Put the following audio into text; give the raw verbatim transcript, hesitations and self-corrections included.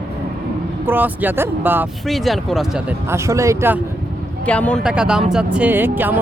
Cross জাতের বা Friesian cross জাতের। আসলে এটা কেমন টাকা দাম চাচ্ছে, কেমন।